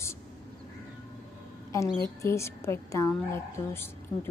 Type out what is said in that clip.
And lactase break down lactose into